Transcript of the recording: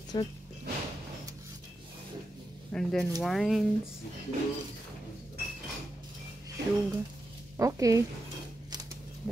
And then wines. Sugar. Okay.